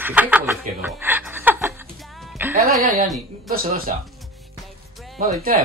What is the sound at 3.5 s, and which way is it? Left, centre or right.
Speech, right.